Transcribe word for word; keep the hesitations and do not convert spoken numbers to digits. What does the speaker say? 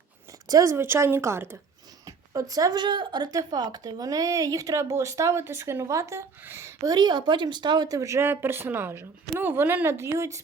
Це звичайні карти. Оце вже артефакти. Вони їх треба було ставити, сканувати в грі, а потім ставити вже персонажа. Ну, вони надають.